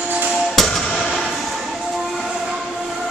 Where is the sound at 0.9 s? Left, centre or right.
Centre.